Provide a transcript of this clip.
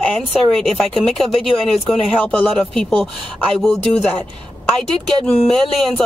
Answer it. If I can make a video and it's going to help a lot of people, I will do that. I did get millions.